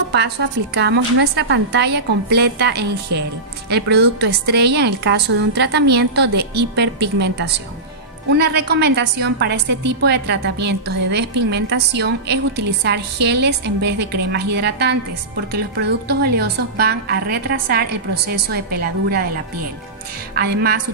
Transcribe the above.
Paso aplicamos nuestra pantalla completa en gel, el producto estrella en el caso de un tratamiento de hiperpigmentación. Una recomendación para este tipo de tratamientos de despigmentación es utilizar geles en vez de cremas hidratantes, porque los productos oleosos van a retrasar el proceso de peladura de la piel. Además,